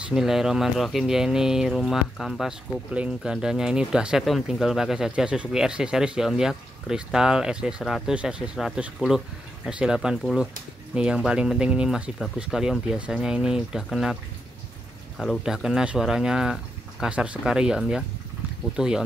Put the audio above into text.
Bismillahirrahmanirrahim. Ya, ini rumah kampas kopling gandanya ini udah set Om, tinggal pakai saja. Suzuki RC series ya Om ya, Kristal RC100, RC110, RC80. Ini yang paling penting ini masih bagus sekali Om. Biasanya ini udah kena, kalau udah kena suaranya kasar sekali ya Om ya, utuh ya Om.